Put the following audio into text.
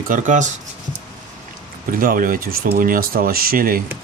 Каркас придавливайте, чтобы не осталось щелей.